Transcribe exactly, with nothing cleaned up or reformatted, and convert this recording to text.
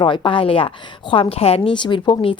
ร้อยป้ายเลยอะความแค้นนี่ชีวิตพวกนี้